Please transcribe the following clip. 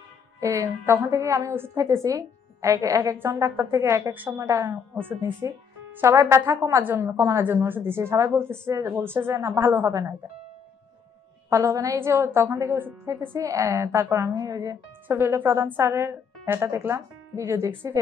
তখন থেকে আমি ওষুধ খাইতেছি, এক একজন ডাক্তার থেকে এক এক সময় ওষুধ নিছি। সবাই ব্যথা কমানোর জন্য ওষুধ দিছে। সবাই বলছে যে না, ভালো হবে না, এটা ভালো হবে না। এই যে তখন থেকে ওষুধ খাইতেছি। তারপর আমি ওই যে শফিউল্লাহ প্রধান স্যারের এটা দেখলাম, ভিডিও দেখছি।